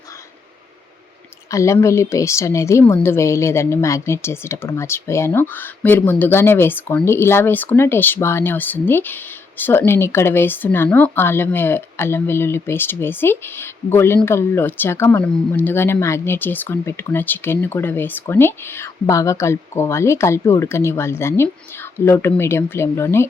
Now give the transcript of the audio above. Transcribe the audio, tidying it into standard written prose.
అల్లం వెల్లుల్లి పేస్ట్ అనేది ముందు వేయలేదండి, మ్యాగ్నేట్ చేసేటప్పుడు మర్చిపోయాను. మీరు ముందుగానే వేసుకోండి. ఇలా వేసుకున్న టేస్ట్ బాగానే వస్తుంది. సో నేను ఇక్కడ వేస్తున్నాను అల్లం వెల్లుల్లి పేస్ట్ వేసి గోల్డెన్ కలర్లో వచ్చాక మనం ముందుగానే మ్యాగ్నేట్ చేసుకొని పెట్టుకున్న చికెన్ని కూడా వేసుకొని బాగా కలుపుకోవాలి. కలిపి ఉడకనివ్వాలి దాన్ని లో టు మీడియం ఫ్లేమ్లోనే.